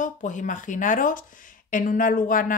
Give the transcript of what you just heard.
Pues imaginaros en una lugana